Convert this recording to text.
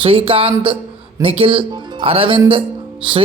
Srikanth, Nikhil, Arvind, Shri.